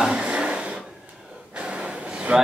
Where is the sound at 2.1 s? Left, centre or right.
Right.